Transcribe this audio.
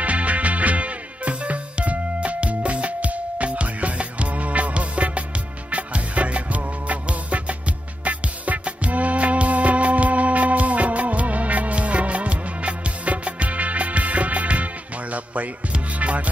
हाय हाय हो, हाय हाय हो। मळपै.